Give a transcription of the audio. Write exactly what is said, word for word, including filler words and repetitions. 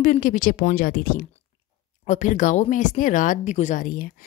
भी उनके पीछे पहुंच जाती थी। और फिर गाँव में इसने रात भी गुजारी है।